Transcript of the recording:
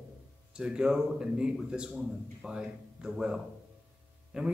to go and meet with this woman by the well. And we